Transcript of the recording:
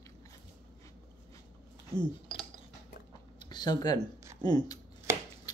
So good.